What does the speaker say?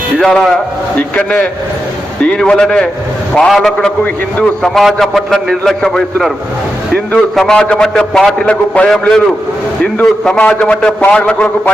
ఇవాళ ఇక్కడనే దీనివల్లనే పాలకులకు హిందూ సమాజం పట్ల నిర్లక్ష్యం వహిస్తున్నారు. హిందూ సమాజం అంటే పార్టీలకు భయం లేదు. హిందూ సమాజం అంటే పాలకులకు.